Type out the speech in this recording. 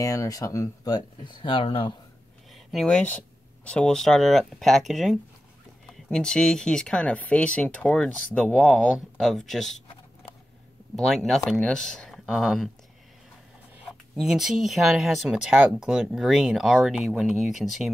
Or something, but I don't know. Anyways, so we'll start it at the packaging. You can see he's kind of facing towards the wall of just blank nothingness. You can see he kind of has some metallic green already when you can see him.